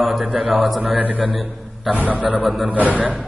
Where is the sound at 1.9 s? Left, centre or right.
Right.